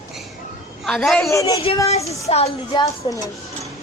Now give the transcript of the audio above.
Adam Ben bineceğim, siz sallayacaksınız.